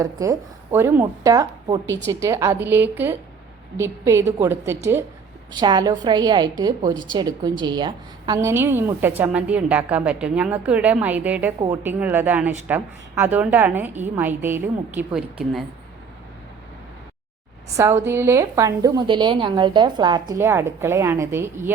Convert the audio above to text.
ഒരു മുട്ട പൊട്ടിച്ചിട്ട് അതിലേക്ക് ഡിപ്പ് ചെയ്ത് കൊടുത്തിട്ട് ഷാലോ ഫ്രൈ ആയിട്ട് പൊരിച്ചെടുക്കുകയും ചെയ്യാം. അങ്ങനെയും ഈ മുട്ടച്ചമ്മന്തി ഉണ്ടാക്കാൻ പറ്റും. ഞങ്ങൾക്കിവിടെ മൈദയുടെ കോട്ടിംഗ് ഉള്ളതാണ് ഇഷ്ടം. അതുകൊണ്ടാണ് ഈ മൈദയിൽ മുക്കി പൊരിക്കുന്നത്. സൗദിയിലെ പണ്ട് മുതലേ ഞങ്ങളുടെ ഫ്ലാറ്റിലെ അടുക്കളയാണിത്. ഈ